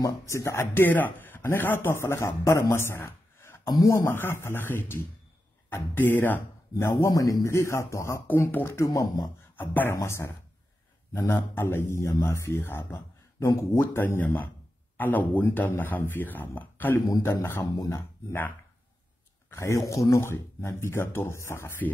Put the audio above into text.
C'est a dɛ ra, a naxa a to a falaxi a bara masara. A mu wama a xa fala xɛ ti a dɛ ra, mais a wama nɛ mixi xa to a xa comportement ma a bara masara. Na nan Ala yi ɲama fixi a ba. Donc wo tan ɲama, Ala won tan naxan fixi a ma, xali mun tan naxan mu na na. Xa i xɔnɔxi navigateur faxafe.